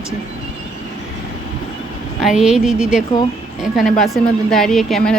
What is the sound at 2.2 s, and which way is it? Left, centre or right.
Speech, centre.